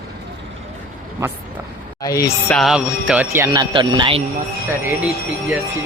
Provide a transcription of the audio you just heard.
મસ્ત. ભાઈ સાહેબ, તો અત્યારના તો નાઈન મસ્ત રેડી થઈ ગયા છે.